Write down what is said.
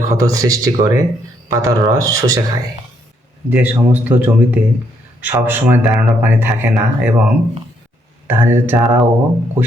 ক্ষত সৃষ্টি করে পাতার রস শুষে খায়। যে সমস্ত জমিতে সবসময় দাঁড়ানো পানি থাকে না এবং ধানের চারা ও।